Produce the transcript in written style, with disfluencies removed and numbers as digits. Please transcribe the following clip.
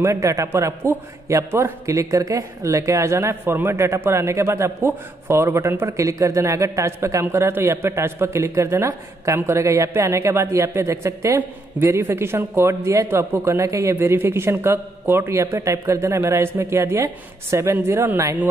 Format data पर आपको यहाँ पर क्लिक करके लेके आ जाना है। फॉर्मेट डाटा पर आने के बाद आपको पावर बटन पर क्लिक कर देना है। अगर टच पे काम कर रहा है तो यहाँ पे टच पर क्लिक कर देना, काम करेगा। यहाँ पे आने के बाद यहाँ पे देख सकते हैं वेरिफिकेशन कोड दिया है, तो आपको करना है कि ये वेरिफिकेशन का कोड यहाँ पे टाइप कर देना। मेरा इसमें क्या दिया है 7091।